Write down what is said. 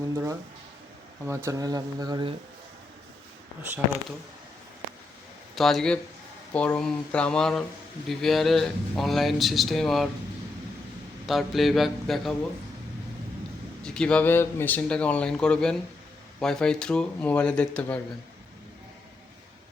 বন্ধুরা, আমার চ্যানেলে আপনাদের কাছে স্বাগত। তো আজকে পরম প্রামার ডিভিআরের অনলাইন সিস্টেম আর তার প্লেব্যাক দেখাবো যে কীভাবে মেশিনটাকে অনলাইন করবেন, ওয়াইফাই থ্রু মোবাইলে দেখতে পারবেন।